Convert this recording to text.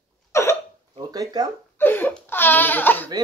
Okay, come. I'm gonna get revenge.